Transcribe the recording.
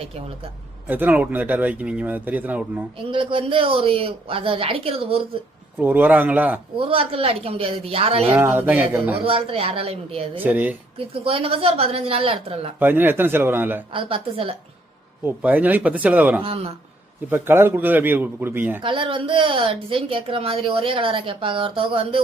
உங்களுக்கு. எத்தனை நாள் ஓட்டணும் 8000 ரூபாய்க்கு? நீங்கள் தெரிய எத்தனை நாள் ஓட்டணும்? எங்களுக்கு வந்து ஒரு அதை அடிக்கிறது பொறுத்து. ஒரு வாரம் ஆகுங்களா? ஒரு வாரத்துல அடிக்க முடியாது. இது யாராலையும் அடிக்க முடியாது. அதான் கேட்கறேன் நான். ஒரு வாரத்துல யாராலையும் முடியாது. சரி. குறைந்தபட்சம் ஒரு 15 நாள்ல எடுத்துடலாம். 15 நாள் எத்தனை சேலை வரும் அதில்? அது 10 சிலை. ஓ, 15 நாளைக்கு 10 சேலை தான் வரும். ஆமா. இப்போ கலர் கொடுக்குறது எப்படி கொடுப்பீங்க? கலர் வந்து டிசைன் கேட்குற மாதிரி ஒரே கலரா கேட்பாங்க. ஒருத்தவங்க வந்து.